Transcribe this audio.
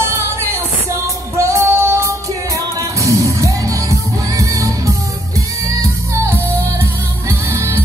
Is so broken and maybe you will forgive, but I'm not.